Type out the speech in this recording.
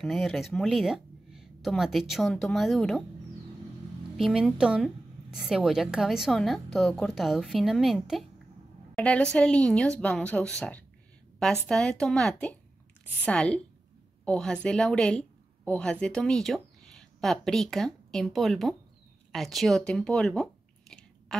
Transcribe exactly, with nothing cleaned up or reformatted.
Carne de res molida, tomate chonto maduro, pimentón, cebolla cabezona, todo cortado finamente. Para los aliños vamos a usar pasta de tomate, sal, hojas de laurel, hojas de tomillo, paprika en polvo, achiote en polvo,